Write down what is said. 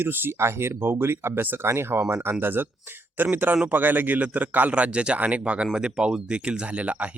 ऋषी आहेर, भौगोलिक अभ्यासक आणि हवामान अंदाजक. तर मित्रांनो, बघायला गेलं तर काल राज्याच्या अनेक भागांमध्ये पाऊस देखील झालेला आहे.